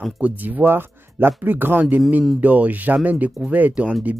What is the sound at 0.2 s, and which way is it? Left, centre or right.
A man's voice, right.